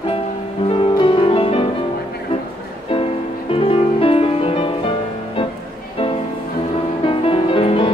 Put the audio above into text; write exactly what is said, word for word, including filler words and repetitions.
(no speech)